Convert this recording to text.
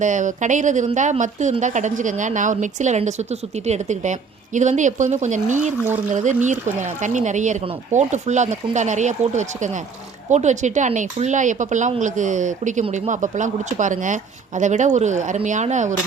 கடையிறது இருந்தால் மத்து இருந்தால் கடைஞ்சிக்கோங்க. நான் ஒரு மிக்சியில் 2 சுற்று சுற்றிட்டு எடுத்துக்கிட்டேன். இது வந்து எப்போதுமே கொஞ்சம் நீர் மோருங்கிறது நீர் கொஞ்சம் தண்ணி நிறைய இருக்கணும். போட்டு ஃபுல்லாக அந்த குண்டா நிறைய போட்டு வச்சுக்கோங்க. போட்டு வச்சுட்டு அன்னைக்கு ஃபுல்லாக எப்பப்பெல்லாம் உங்களுக்கு குடிக்க முடியுமோ அப்பப்பெல்லாம் குடிச்சு பாருங்கள். அதை விட ஒரு அருமையான ஒரு